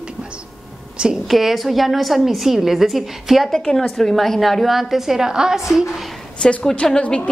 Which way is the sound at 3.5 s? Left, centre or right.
Centre.